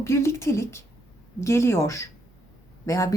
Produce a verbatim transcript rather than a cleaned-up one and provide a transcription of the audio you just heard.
Birliktelik geliyor veya.